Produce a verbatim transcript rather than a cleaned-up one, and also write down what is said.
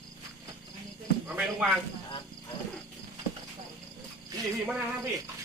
มาแม่ลุงวาง พี่พี่มานั่งครับพี่